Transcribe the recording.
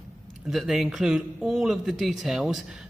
that they include all of the details.